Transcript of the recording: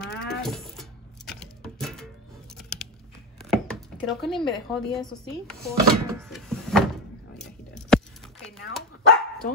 Más. Creo que ni me dejó 10, ¿o sí? 4, 5, 6. Oh, yeah, he does. Okay, now. Don't.